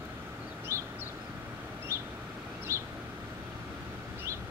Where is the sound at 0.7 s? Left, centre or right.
Right.